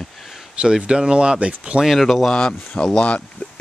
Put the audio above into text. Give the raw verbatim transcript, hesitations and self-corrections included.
So they've done a lot, they've planted a lot, a lot.